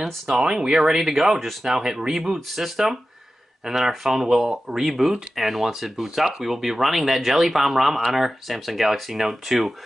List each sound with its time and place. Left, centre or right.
0.4 s speech: centre